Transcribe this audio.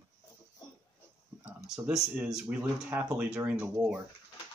So this is We Lived Happily During the War.